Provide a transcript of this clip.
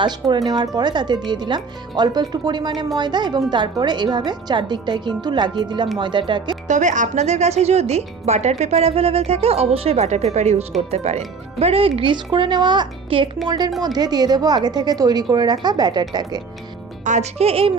Brush করে নেওয়ার পরে তাতে দিয়ে দিলাম অল্প একটু পরিমাণে ময়দা এবং তারপরে এভাবে চারদিকটায় কিন্তু লাগিয়ে দিলাম ময়দাটাকে। তবে আপনাদের কাছে যদি butter paper available থাকে, অবশ্যই butter paper use করতে পারেন। এবারে ওই গ্রিস করে নেওয়া কেক মোল্ডের মধ্যে দিয়ে দেবো আগে থেকে তৈরি করে রাখা ব্যাটারটাকে। আজকে এই